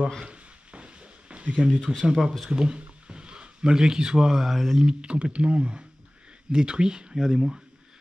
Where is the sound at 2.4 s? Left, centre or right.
Right; by 4.9 s centre.